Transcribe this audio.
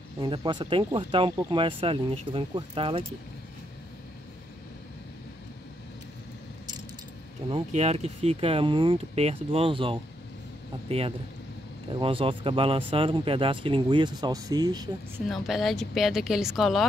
Ainda posso até encurtar um pouco mais essa linha. Acho que eu vou encurtá-la aqui. Eu não quero que fica muito perto do anzol, a pedra. O anzol fica balançando com um pedaço de linguiça, salsicha. Se não, um pedaço de pedra que eles colocam.